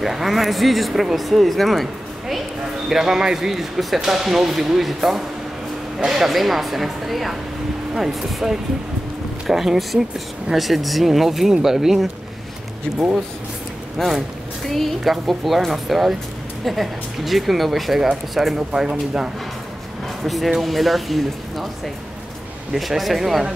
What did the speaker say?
Gravar mais vídeos pra vocês, né, mãe? Hein? Gravar mais vídeos com o setup novo de luz e tal. Vai ficar bem massa, né? Estrear. Ah, isso sai aqui. Carrinho simples, Mercedesinho novinho, barbinho, de boas. Né, mãe? Sim. Carro popular na Austrália. Que dia que o meu vai chegar? Que a senhora e meu pai vão me dar? Por ser o melhor filho. Não sei. Deixar isso aí no ar.